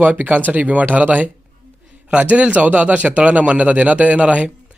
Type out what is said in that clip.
पिकांसाठी विमा ठरत आहे. राज्यातील 14,000 शेततळ्यांना मान्यता देण्यात येणार आहे.